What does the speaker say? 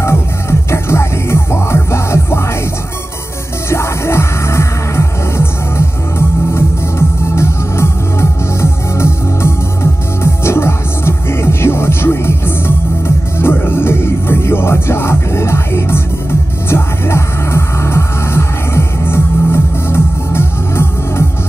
Get ready for the fight. Dark light. Trust in your dreams. Believe in your dark light. Dark light.